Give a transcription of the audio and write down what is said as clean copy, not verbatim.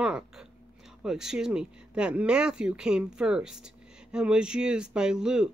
That Matthew came first and was used by Luke.